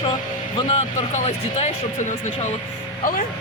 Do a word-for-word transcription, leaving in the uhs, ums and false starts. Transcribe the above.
Що вона торкалась дітей, щоб це не означало. Але.